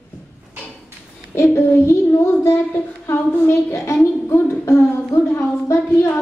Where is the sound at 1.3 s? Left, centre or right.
Left.